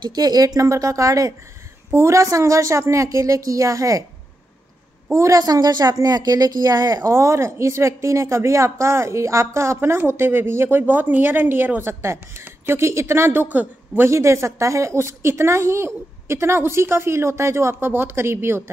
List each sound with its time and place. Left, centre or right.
0.0 s a woman's voice: right
5.1 s a woman's voice: right
5.4 s a woman's voice: right
14.0 s a woman's voice: right